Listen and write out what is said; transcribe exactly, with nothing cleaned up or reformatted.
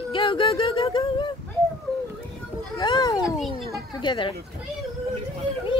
Go, go, go, go, go, go. Go! Together.